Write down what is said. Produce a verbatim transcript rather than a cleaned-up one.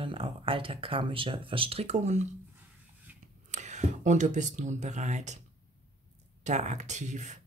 auch alter karmischer Verstrickungen. Und du bist nun bereit, da aktiv